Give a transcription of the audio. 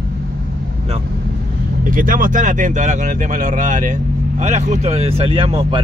No. Es que estamos tan atentos ahora con el tema de los radares. Ahora justo salíamos para.